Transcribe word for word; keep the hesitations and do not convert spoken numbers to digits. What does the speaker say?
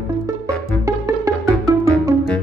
(no speech)